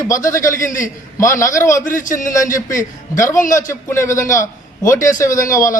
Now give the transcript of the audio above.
భద్రత కలిగింది, మా నగరం అభివృద్ధి చెందిందని చెప్పి గర్వంగా చెప్పుకునే విధంగా ఓటేసే విధంగా వాళ్ళ.